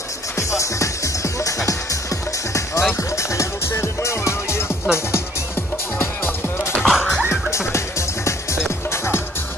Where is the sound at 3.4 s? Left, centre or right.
Left.